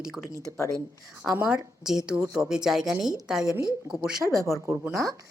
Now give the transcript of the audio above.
করে নিতে পারেন। আমার যেহেতু টবে জায়গা নেই, তাই আমি গোবর সার ব্যবহার করব না।